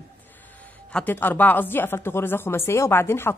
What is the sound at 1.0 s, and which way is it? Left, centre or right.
Speech, left.